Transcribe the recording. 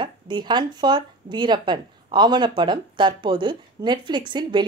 The hunt for Veerappan ஆவணப்படம் தற்போது நெட்ஃபிளிக்ஸில்.